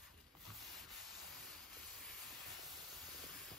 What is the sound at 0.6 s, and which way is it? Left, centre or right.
Sanding, centre.